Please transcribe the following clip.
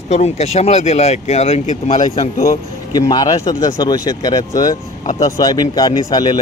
करून कशामुळे दिला आहे? कारण की तुम्हाला एक सांगतो की महाराष्ट्रातल्या सर्व शेतकऱ्याचं आता सोयाबीन काढणीस आलेलं.